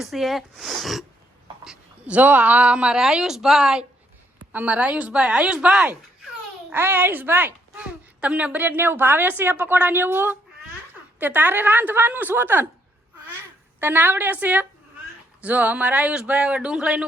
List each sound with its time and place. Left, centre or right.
0.0 s a woman's voice: centre
13.7 s a woman's voice: centre